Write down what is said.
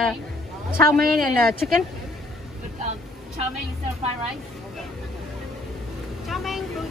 Chow mein and chicken. With chow mein instead of fried rice. Chow mein.